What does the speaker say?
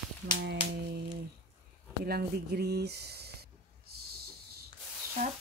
May ilang degrees. Shop.